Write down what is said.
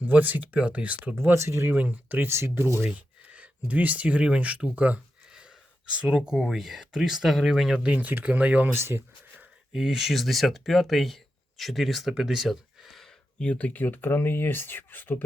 25 120 гривень, 32 200 гривень штука, 40 300 гривень, один тільки в наявності. І 65 450. І такі от крани є.